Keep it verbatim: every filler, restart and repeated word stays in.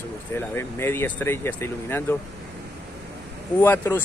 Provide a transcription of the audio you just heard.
Ustedes la ven, media estrella está iluminando. Cuatro.